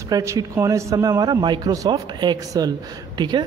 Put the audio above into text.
Spreadsheet कौन है इस समय हमारा? माइक्रोसॉफ्ट एक्सेल, ठीक है।